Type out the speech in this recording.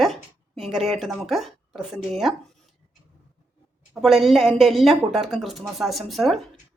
മീൻകറിയായിട്ട് നമുക്ക് പ്രസൻറ്റ് ചെയ്യാം. അപ്പോൾ എൻ്റെ എല്ലാ കൂട്ടുകാർക്കും ക്രിസ്മസ് ആശംസകൾ.